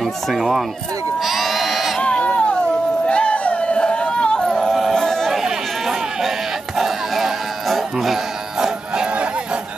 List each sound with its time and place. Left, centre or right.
0.0 s speech: centre
1.2 s sheep: centre
2.0 s sheep: left
3.1 s a sound: left
4.6 s yodeling: centre
5.3 s run: centre
6.8 s music: centre; by 9.6 s right